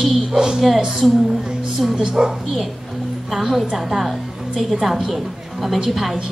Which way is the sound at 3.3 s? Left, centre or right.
Centre.